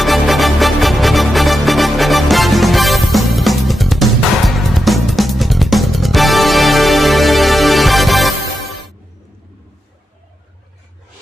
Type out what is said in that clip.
(no speech)